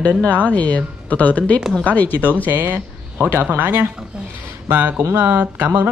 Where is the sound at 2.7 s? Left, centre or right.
Right.